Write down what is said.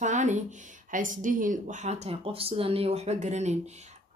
Faani ha isdhihin waxaa tahay qof sidan iyo waxba garanayn.